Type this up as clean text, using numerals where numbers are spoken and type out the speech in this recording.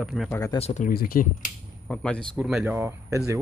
Dá pra me apagar até essa outra luz aqui. Quanto mais escuro, melhor. Quer dizer,